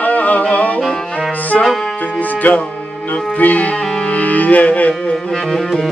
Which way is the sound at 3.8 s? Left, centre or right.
Centre.